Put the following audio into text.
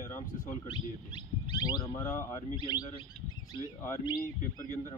आराम से सॉल्व कर दिए थे। और हमारा आर्मी के अंदर, आर्मी पेपर के अंदर।